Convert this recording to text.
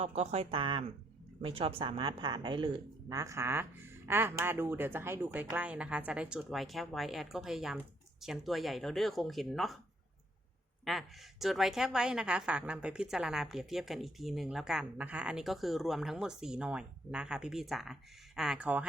อบก็ค่อยตาม ไม่ชอบสามารถผ่านได้เลยนะคะอ่ะมาดูเดี๋ยวจะให้ดูใกล้ๆนะคะ จะได้จดไว้แคปไว้แอดก็พยายามเขียนตัวใหญ่แล้วเด้อคงเห็นเนาะ อ่ะจดไว้แคปไว้นะคะ ฝากนำไปพิจารณาเปรียบเทียบกันอีกทีหนึ่งแล้วกันนะคะ อันนี้ก็คือรวมทั้งหมด4หน่อยนะคะพี่ๆจ๋า ขอให้